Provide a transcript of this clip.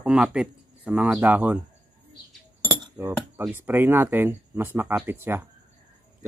Kumapit sa mga dahon. So pag spray natin, mas makapit siya.